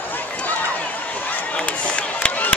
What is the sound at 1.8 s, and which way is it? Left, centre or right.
Run, left.